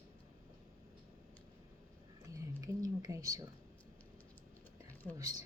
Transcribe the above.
Ayan, ganyan guys. Oh. Tapos,